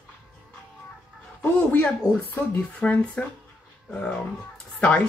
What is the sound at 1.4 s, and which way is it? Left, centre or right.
Speech, centre.